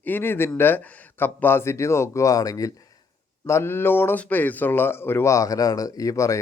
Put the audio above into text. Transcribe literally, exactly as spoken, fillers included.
ഇനി ഇതിന്റെ കപ്പാസിറ്റി നോക്കുകയാണെങ്കിൽ നല്ലോണം സ്പേസ് ഉള്ള ഒരു വാഹനമാണ് ഈ പറയുന്നത്.